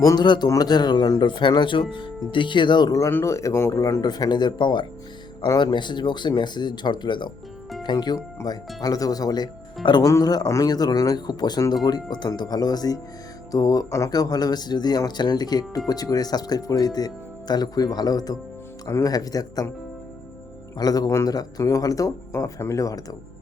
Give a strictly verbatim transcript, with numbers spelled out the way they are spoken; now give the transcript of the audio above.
বন্ধুরা, তোমরা যারা রোনাল্ডোর ফ্যান আছো, দেখিয়ে দাও রোনাল্ডো এবং রোনাল্ডোর ফ্যানেদের পাওয়ার। আমার মেসেজ বক্সে মেসেজের ঝড় তুলে দাও। Thank you, by, ভালো থেকো সকলে। আর বন্ধুরা, আমিও তো রোনাল্ডোকে খুব পছন্দ করি, অত্যন্ত ভালোবাসি। তো আমাকেও ভালোবেসে যদি আমার চ্যানেলটিকে একটু কচি করে সাবস্ক্রাইব করে দিতে, তাহলে খুবই ভালো হতো, আমিও হ্যাপি থাকতাম। ভালো থেকো বন্ধুরা, তুমিও ভালো থেকো, তোমার ফ্যামিলিও ভালো থেকো।